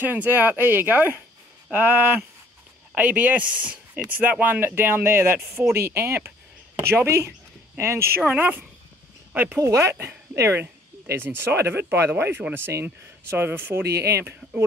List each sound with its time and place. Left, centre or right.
0.0 s speech: right
8.3 s speech: right
9.6 s speech: right
11.1 s speech: right